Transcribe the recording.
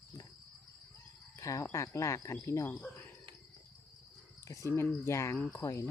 ขาวอากลากหันพี่น้อง กะสิแม่นยางข่อยเน